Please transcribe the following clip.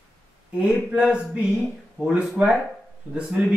A plus B whole square. So this will be